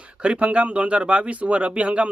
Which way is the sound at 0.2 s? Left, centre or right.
Right.